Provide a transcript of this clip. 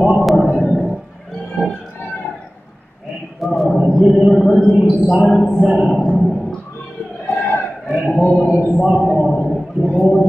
Baumgartner. And guard, junior number 13, Simon Senna. And forward, sophomore, number 4,